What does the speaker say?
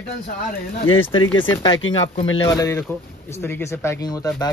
ये इस तरीके से पैकिंग आपको मिलने वाला है, ये देखो इस तरीके से पैकिंग होता है बैग।